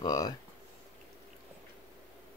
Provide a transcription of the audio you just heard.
Bye.